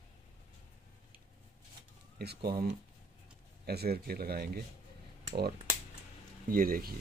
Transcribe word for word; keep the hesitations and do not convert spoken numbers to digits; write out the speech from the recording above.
इसको हम ऐसे करके लगाएंगे और ये देखिए।